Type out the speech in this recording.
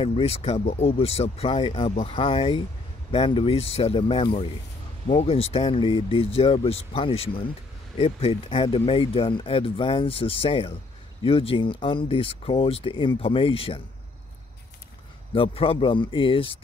Risk of oversupply of high bandwidth memory. Morgan Stanley deserves punishment if it had made an advance sale using undisclosed information. The problem is